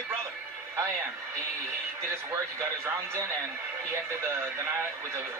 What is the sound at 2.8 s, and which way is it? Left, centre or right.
Speech, right.